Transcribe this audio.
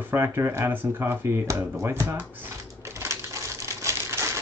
Refractor, Addison Coffey of the White Sox.